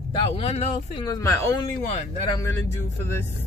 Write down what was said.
That one little thing was my only one that I'm gonna do for this.